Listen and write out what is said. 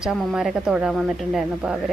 അമ്മമാരൊക്കെ തൊഴാൻ വന്നിട്ടുണ്ടായിരുന്നു. അപ്പോൾ അവരെ.